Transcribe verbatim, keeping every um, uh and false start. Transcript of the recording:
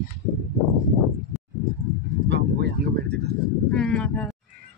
போய் அங்கே போய் எடுத்துக்கலாம். ம் அதான்.